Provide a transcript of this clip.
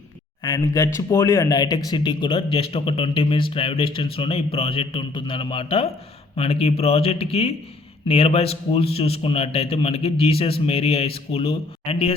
And Gachibowli and hitech city కూడా just ఒక 20 minutes drive డిస్టెన్స్లోనే ఈ ప్రాజెక్ట్ ఉంటుందన్నమాట. మనకి ఈ ప్రాజెక్ట్కి near by schools చూసుకున్నట్టయితే మనకి Jesus Mary high school and.